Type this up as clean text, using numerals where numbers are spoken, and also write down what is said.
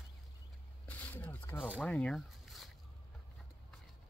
Yeah, it's got a lanyard.